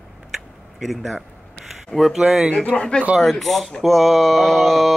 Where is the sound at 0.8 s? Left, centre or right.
Centre.